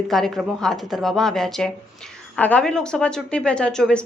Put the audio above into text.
કાર્યક્રમો હાથ ધરવામાં આવ્યા છે. આગામી લોકસભા ચૂંટણી 2024.